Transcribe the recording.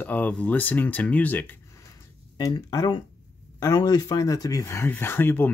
Of listening to music. And I don't really find that to be a very valuable.